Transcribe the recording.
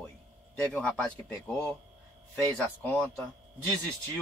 Teve um rapaz que pegou, fez as contas, desistiu.